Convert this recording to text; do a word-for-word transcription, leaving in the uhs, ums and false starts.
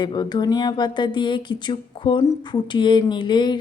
ধনিয়া পাতা দিয়ে কিছুক্ষণ ফুটিয়ে নিলেই।